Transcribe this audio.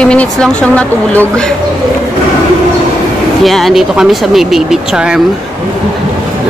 Minutes lang siyang natulog. Yan, dito kami sa may Baby Charm.